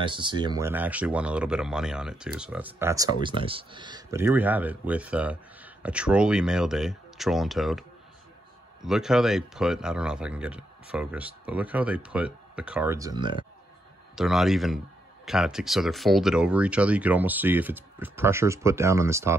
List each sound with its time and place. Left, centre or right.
0.0 s speech: centre
8.8 s speech: centre
14.1 s speech: centre